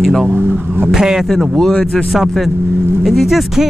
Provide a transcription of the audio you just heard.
a path in the woods or something, and you just can't.